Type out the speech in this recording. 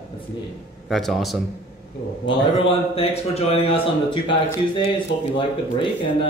That's neat. That's awesome. Cool. Well, everyone, thanks for joining us on the 2-Pack Tuesdays. Hope you liked the break, and